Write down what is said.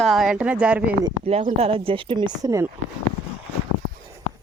వెంటనే జారిపోయింది, లేకుంటే అలా జస్ట్ మిస్ నేను.